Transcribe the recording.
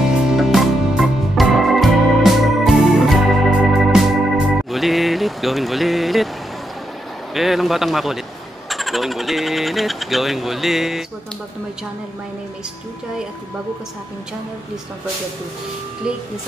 Bulilit, going bulilit. Eh, lang batang makulit. Going bulilit, going bulilit. Welcome back to my channel. My name is Chuchay at kung bago ka sa aking channel, please don't forget to click the